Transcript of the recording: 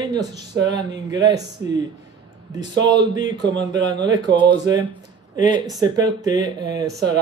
Se ci saranno ingressi di soldi, come andranno le cose e se per te sarà.